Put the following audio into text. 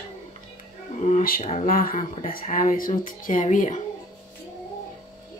Maasha Allah, waxaan ku dhahay asxaabay, soo tijaabiya.